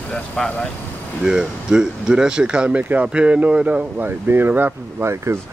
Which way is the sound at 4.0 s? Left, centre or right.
Right.